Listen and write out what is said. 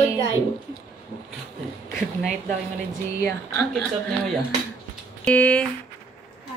Good night. Good night daw yung Gia. Ang ketchup niyo ya. Eh.